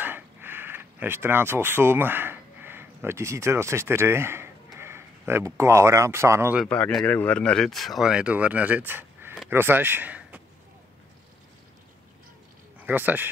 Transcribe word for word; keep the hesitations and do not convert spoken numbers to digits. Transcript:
Je čtrnáct osm dva tisíce dvacet čtyři. To je Buková hora napsáno, to vypadá jak někde u Verneřic, ale není to u Verneřic. Kdo seš? Kdo seš?